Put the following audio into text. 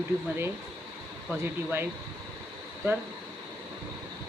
यूट्यूबमध्ये positive vibe. तर.